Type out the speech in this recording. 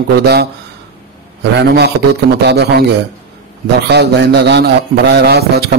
करदा रहनुमा खतूत के मुताबिक होंगे। दरख्वास्त दहिंदगान बराह रास्त हज।